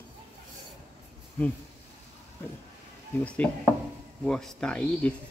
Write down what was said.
Se você gostar aí desse.